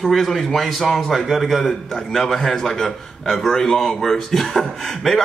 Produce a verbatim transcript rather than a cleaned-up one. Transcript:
Careers on these Wayne songs, like Gudda Gudda, like never has like a, a very long verse. Maybe.